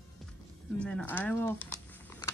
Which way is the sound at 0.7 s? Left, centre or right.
Centre.